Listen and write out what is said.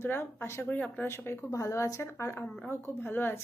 বন্ধুরা, আশা করি আপনারা সবাই খুব ভালো আছেন আর আমরাও খুব ভালো আছি।